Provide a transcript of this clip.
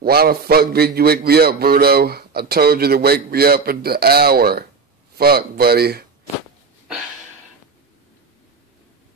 Why the fuck did you wake me up, Bruno? I told you to wake me up in the hour. Fuck, buddy.